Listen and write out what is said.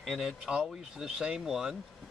And it's always the same one.